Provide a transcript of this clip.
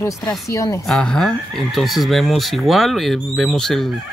Ilustraciones. Ajá, entonces vemos igual, vemos el